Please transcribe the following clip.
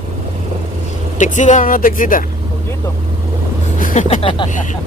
¿Te excita o no te excita? Poquito.